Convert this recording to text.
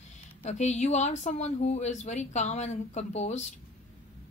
Okay, you are someone who is very calm and composed.